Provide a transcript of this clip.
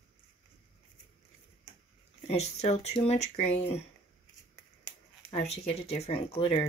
There's still too much green. I have to get a different glitter.